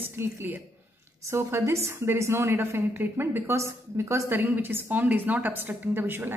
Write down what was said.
Still clear. So for this there is no need of any treatment because the ring which is formed is not obstructing the visual.